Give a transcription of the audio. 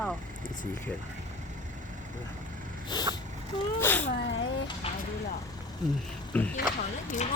สีขึ้น ไหว หายดีแล้ว กินข้าวแล้วหิว